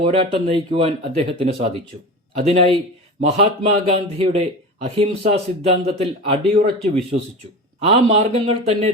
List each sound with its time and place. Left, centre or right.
0.0 s speech: right